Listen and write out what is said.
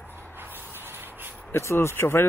Estos choferes.